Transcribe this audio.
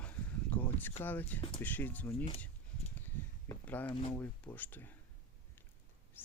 Кого цікавить, пишіть, дзвоніть, відправимо новою поштою.